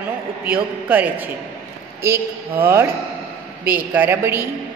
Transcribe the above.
ઉપયોગ કરે છે? એક હળ, બે કરબડી.